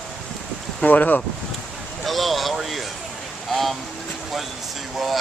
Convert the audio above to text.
What up? Hello, how are you? It's a pleasure to see you. Well,